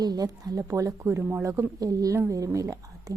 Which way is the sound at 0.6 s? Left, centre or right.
Right.